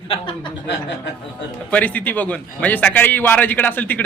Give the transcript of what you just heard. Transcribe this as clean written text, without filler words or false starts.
परिस्थिती बघून, म्हणजे सकाळी वारा जिकडे असेल तिकडे.